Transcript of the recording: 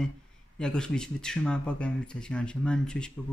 Jakoś wytrzyma, potem już zaczynam się męczyć.